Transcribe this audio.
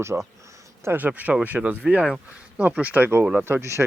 Także pszczoły się rozwijają. No oprócz tego ula to dzisiaj.